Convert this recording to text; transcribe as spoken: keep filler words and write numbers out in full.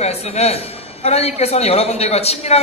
말씀은 하나님께서는 여러분들과 친밀함을.